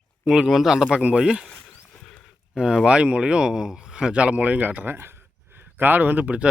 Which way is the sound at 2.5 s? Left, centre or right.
Centre.